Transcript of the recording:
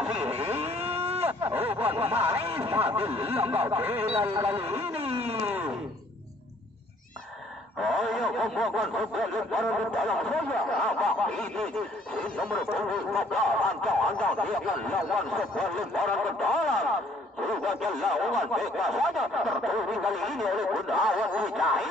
Umpan manis mati langkah Belal kali ini. Ayo membuangkan sebuah lemparan ke dalam saja. Abang ini si nomor punggung 15 ancang-ancang dia akan lakukan sebuah lemparan ke dalam. Sudah dilakukan bebas saja tercuri kali ini oleh Gunawan Wijaya.